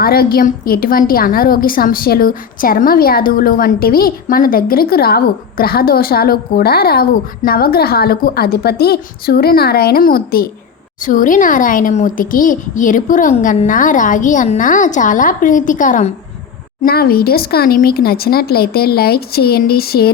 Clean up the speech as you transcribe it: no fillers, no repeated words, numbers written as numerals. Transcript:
ఆరోగ్యం, ఎటువంటి అనారోగ్య సమస్యలు, చర్మ వ్యాధులు వంటివి మన దగ్గరకు రావు. గ్రహ దోషాలు కూడా రావు. నవగ్రహాలకు అధిపతి సూర్యనారాయణమూర్తి. సూర్యనారాయణమూర్తికి ఎరుపు రంగన్న రాగి అన్న చాలా ప్రీతికరం. నా వీడియోస్ కానీ మీకు నచ్చినట్లయితే లైక్ చేయండి, షేర్.